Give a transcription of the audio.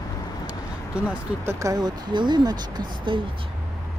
У нас тут така от ялиночка стоїть.